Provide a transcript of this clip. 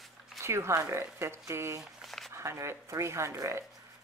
200, 50, 100, 300.